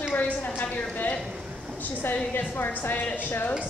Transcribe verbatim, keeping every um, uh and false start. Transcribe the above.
We're using a heavier bit. She said he gets more excited at shows.